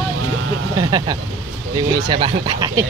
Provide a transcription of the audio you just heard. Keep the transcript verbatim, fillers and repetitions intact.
Đi nguyên xe bán tải.